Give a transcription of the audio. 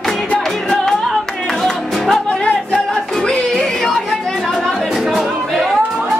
Y Romero, pa' ponérselo a su hijo y en el ala del sombrero.